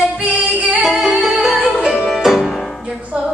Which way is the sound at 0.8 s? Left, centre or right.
Centre.